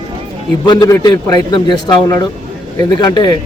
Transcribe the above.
ఇబ్బంది పెట్టే ప్రయత్నం చేస్తూ ఉన్నాడు. ఎందుకంటే